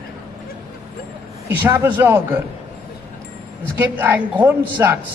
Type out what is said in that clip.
Ich habe Sorge. Es gibt einen Grundsatz.